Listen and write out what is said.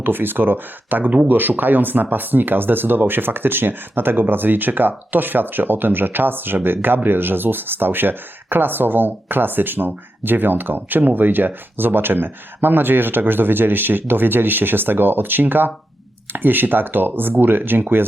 I skoro tak długo szukając napastnika zdecydował się faktycznie na tego Brazylijczyka, to świadczy o tym, że czas, żeby Gabriel Jesus stał się klasową, klasyczną dziewiątką. Czy mu wyjdzie? Zobaczymy. Mam nadzieję, że czegoś dowiedzieliście się z tego odcinka. Jeśli tak, to z góry dziękuję.